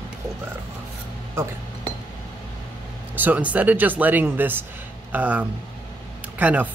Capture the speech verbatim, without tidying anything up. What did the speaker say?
Pull that off. Okay. So instead of just letting this um, kind of